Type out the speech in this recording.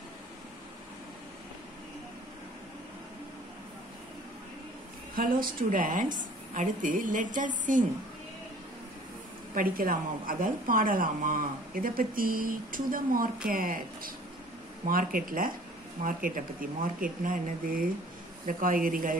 Hello students, அடுத்து let us Singh படிக்கலாமா, அதாவது பாடலாமா? எதை பற்றி? To the market, மார்க்கெட்டை பற்றி. மார்க்கெட்னா என்னது? இந்த காய்கறிகள்.